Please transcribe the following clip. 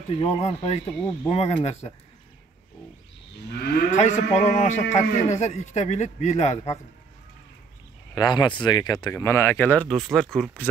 Yolg'on fayk deb u bo'lmagan narsa. Qaysi polvon olishdan qat'iy nazar ikkita bilet beriladi faqat. Rahmat sizlarga kattakon. Mana akalar, do'stlar, ko'rib.